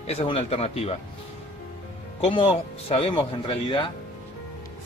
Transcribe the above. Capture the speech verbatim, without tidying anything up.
Esa es una alternativa. ¿Cómo sabemos en realidad?